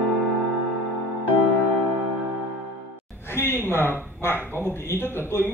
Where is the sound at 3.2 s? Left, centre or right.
Left.